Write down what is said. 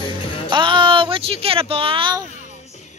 Oh, what'd you get, a ball?